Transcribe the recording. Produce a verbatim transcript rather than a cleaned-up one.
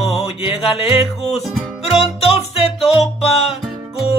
Llega lejos, pronto se topa.